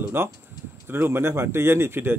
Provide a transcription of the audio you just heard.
လို့နော်။ ကျွန်တော်တို့ မနက်ဖြန် 1 ရက်နေ့ဖြစ်တဲ့